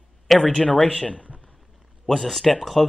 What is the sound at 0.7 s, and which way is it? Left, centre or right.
Speech, left.